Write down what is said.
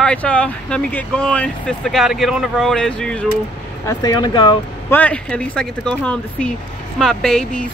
All right, y'all, let me get going. Sister got to get on the road as usual. I stay on the go, but at least I get to go home to see my babies.